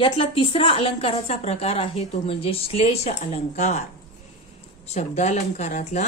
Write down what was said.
यातला तिसरा अलंकाराचा प्रकार आहे तो म्हणजे श्लेष अलंकार. शब्दालंकारातला.